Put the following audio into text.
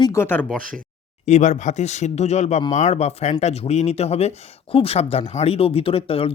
অভিজ্ঞতার বশে। এবার ভাতের সেদ্ধ জল বা মাড় বা ফ্যানটা ঝরিয়ে নিতে হবে। খুব সাবধান, হাঁড়ির ও ভিতরে।